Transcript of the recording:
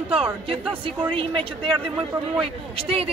Gjithë këto sigurime që derdhim muaj për muaj, shteti.